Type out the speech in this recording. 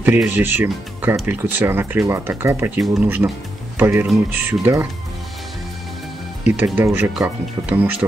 Прежде чем капельку цианокрилата капать, его нужно повернуть сюда и тогда уже капнуть, потому что